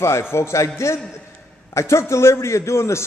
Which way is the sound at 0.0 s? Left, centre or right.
Left.